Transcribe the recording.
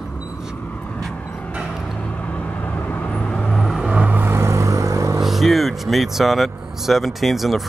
Huge meats on it, 17s in the